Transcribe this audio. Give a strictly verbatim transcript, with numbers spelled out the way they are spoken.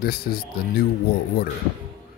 This is the New World Order.